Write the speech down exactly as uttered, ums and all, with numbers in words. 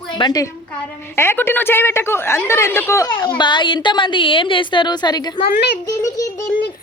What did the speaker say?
బంటి, ఏ కుట్టి, నువ్వు చేయి పెట్టకు. అందరు ఎందుకు బా, ఇంతమంది ఏం చేస్తారు సరిగ్గా? మమ్మీ, దీనికి దీన్ని.